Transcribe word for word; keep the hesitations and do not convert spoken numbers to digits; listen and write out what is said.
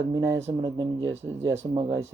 मिनायासम नग्नम ज्यासम।